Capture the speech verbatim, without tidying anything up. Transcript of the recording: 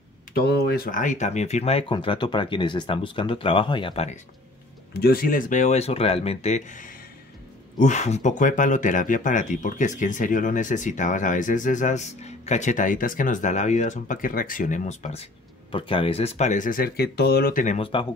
Todo eso. Ah, y también firma de contrato para quienes están buscando trabajo, ahí aparece. Yo sí les veo eso realmente, uf, un poco de paloterapia para ti, porque es que en serio lo necesitabas. A veces esas cachetaditas que nos da la vida son para que reaccionemos, parce. Porque a veces parece ser que todo lo tenemos bajo